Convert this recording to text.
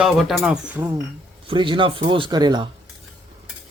વટાણા ફ્રીજના ફ્રોઝ કરેલા.